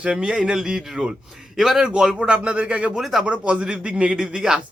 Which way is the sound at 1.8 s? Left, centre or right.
Right.